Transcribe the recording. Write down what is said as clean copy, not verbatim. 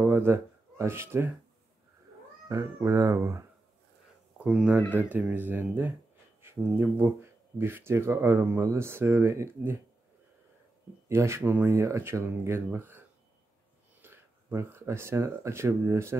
Hava da açtı. Bak, bravo. Kumlar da temizlendi. Şimdi bu biftek aromalı sığır etli yaş mamayı açalım. Gel bak. Bak sen açabiliyorsan.